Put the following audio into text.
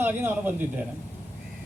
ಆಗಿ ನಾನು ಬಂದಿದ್ದೇನೆ.